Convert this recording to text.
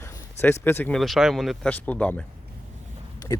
Цей список ми лишаємо, вони теж з плодами. І